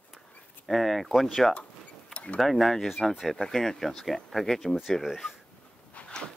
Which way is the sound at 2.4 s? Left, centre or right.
Centre.